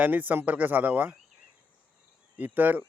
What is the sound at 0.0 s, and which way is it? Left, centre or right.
Speech, right.